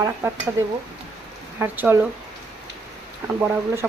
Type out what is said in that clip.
আর এক পাতটা দেবো। আর চলো বড়াগুলো সব।